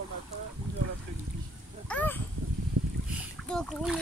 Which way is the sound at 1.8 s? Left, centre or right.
Centre.